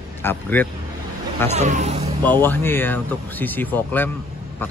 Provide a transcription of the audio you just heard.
Upgrade custom bawahnya ya untuk sisi fog lamp.